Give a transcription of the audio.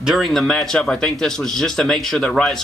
during the matchup. I think this was just to make sure that Riott.